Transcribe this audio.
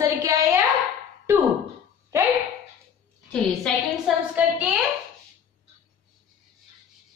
क्या आया? 2, राइट। चलिए सेकंड सम्स करते हैं।